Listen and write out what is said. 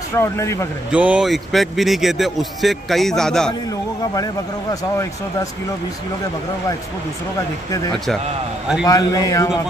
Extra ordinary बकरे जो expect भी नहीं कहते उससे कई ज्यादा। लोगों का बड़े बकरों का 100, 110 किलो, 20 किलो के बकरों का एक्सपो दूसरों का देखते थे। अच्छा, भोपाल में यहाँ।